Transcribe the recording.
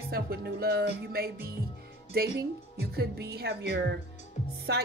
Yourself with new love. You may be dating. You could be have your sight.